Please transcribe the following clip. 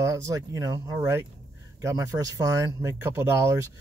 I was like, you know, all right, got my first find, make a couple dollars.